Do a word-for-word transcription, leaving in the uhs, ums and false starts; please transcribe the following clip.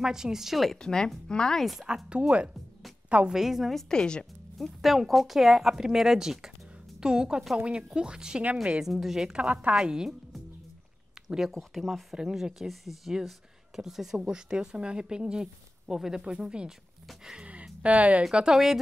Formatinho estileto, né? Mas a tua talvez não esteja. Então, qual que é a primeira dica? Tu, com a tua unha curtinha mesmo, do jeito que ela tá aí. Guria, cortei uma franja aqui esses dias, que eu não sei se eu gostei ou se eu me arrependi. Vou ver depois no vídeo. Ai, ai, com a tua unha.